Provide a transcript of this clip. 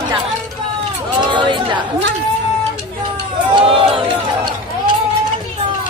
Govinda.